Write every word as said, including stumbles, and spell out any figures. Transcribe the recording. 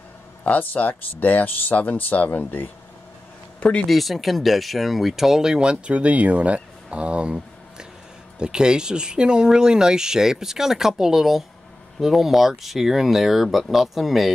S X seven seventy. Pretty decent condition. We totally went through the unit. Um, the case is, you know, really nice shape. It's got a couple little little marks here and there, but nothing major.